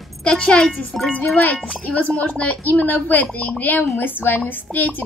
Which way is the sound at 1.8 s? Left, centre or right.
Left.